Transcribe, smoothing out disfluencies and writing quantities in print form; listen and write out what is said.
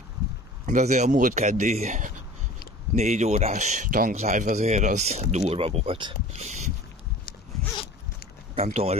De azért a múlt keddi 4 órás Tank Live azért az durva volt. Nem tudom, hogy